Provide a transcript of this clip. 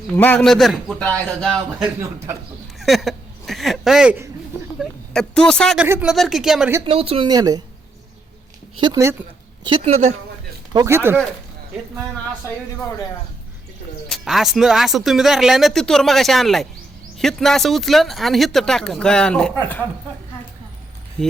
मागणं धर. कुठं आहे का गाव बाहेर नेऊन टाकतो. ऐ, तू सागर हितनं धर की कॅमेरा, हितनं उचलून नेलंय. हितनं हितनं हितनं धर. हो, हिथून. येत नाही ना, असा येऊ दे बावड्या. असं असं तुम्ही धरलाय ना, तिथवर मगाशी आणलाय. हितनं असं उचलन आणि हित टाकन. काय आणलंय?